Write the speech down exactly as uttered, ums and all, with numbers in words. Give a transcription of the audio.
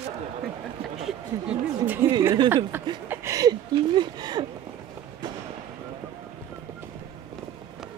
犬。